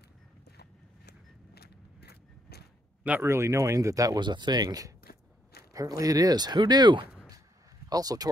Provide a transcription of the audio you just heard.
Not really knowing that that was a thing. Apparently it is. Who knew? Also tore